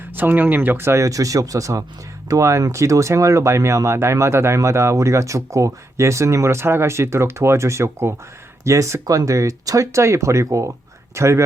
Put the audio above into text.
성령님 역사하여 주시옵소서. 또한 기도 생활로 말미암아 날마다 날마다 우리가 죽고 예수님으로 살아갈 수 있도록 도와주시옵고 옛 습관들 철저히 버리고 결별.